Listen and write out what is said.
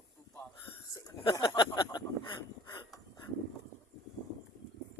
Lupa.